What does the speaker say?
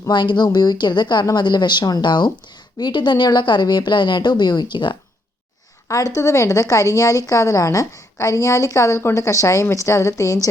വാങ്ങിക്കുന്നത് ഉപയോഗിക്കരുത്, കാരണം അതിൽ വിഷം ഉണ്ടാവും. വീട്ടിൽ തന്നെയുള്ള കറിവേപ്പില അതിനായിട്ട് ഉപയോഗിക്കുക. അടുത്തത് വേണ്ടത് കരിങ്ങാലിക്കാതലാണ്. കരിങ്ങാലിക്കാതൽ കൊണ്ട് കഷായം വെച്ചിട്ട് അതിൽ തേൻ